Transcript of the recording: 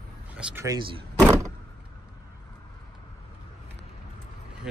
That's crazy.